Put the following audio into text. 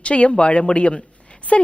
நிச்சயம் வாழ முடியும். சரி.